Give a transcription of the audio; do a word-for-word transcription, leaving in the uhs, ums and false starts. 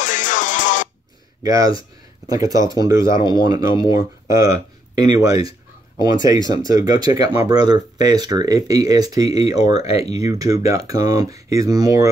Guys, I think that's all it's gonna do is I don't want it no more. Uh, anyways, I wanna tell you something too. Go check out my brother Fester, F E S T E R, at youtube dot com. He's more